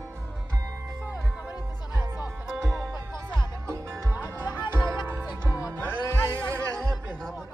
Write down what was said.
Det förekommer inte såna här saker när man går på en konsert med ungdomar. Då är alla jätteglada. Alla.